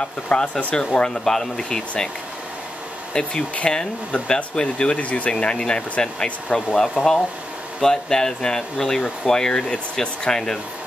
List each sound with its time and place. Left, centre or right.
0.3 s speech: left
3.1 s hair dryer: centre
3.5 s speech: left
4.9 s speech: left; by 10.6 s centre